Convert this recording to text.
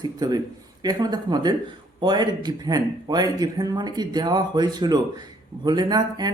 শিখতে হবে। এখানে দেখো আমাদের were given, were given মানে কি? দেওয়া হয়েছিল। ভোলেনাথ অ্যান্ড।